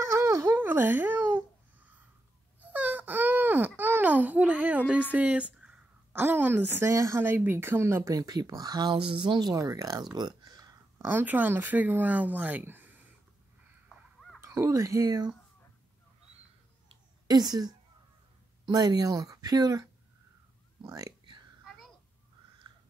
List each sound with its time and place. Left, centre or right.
0.0 s a sound: right
0.6 s babbling: right
2.6 s wail: right
5.1 s a sound: centre
6.1 s speech: right
6.9 s speech: right
8.1 s speech: right
9.5 s speech: right
10.1 s speech: right
11.1 s speech: right
14.4 s speech: right
17.3 s speech: right
20.8 s speech: right